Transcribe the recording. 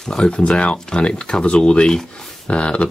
It opens out and it covers all the